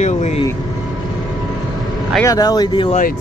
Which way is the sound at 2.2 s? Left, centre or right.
Centre.